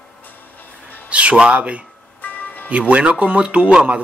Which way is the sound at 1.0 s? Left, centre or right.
Right.